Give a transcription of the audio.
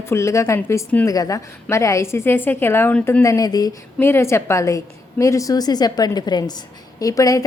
ఫుల్గా కనిపిస్తుంది కదా, మరి ఐసి చేసాక ఎలా ఉంటుంది అనేది మీరే చెప్పాలి. మీరు చూసి చెప్పండి ఫ్రెండ్స్. ఇప్పుడైతే.